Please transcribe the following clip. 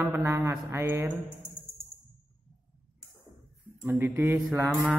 Penangas air mendidih selama